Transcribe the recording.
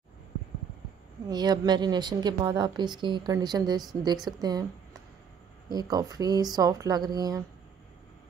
ये अब मैरिनेशन के बाद आप इसकी कंडीशन देख सकते हैं, ये काफ़ी सॉफ्ट लग रही हैं।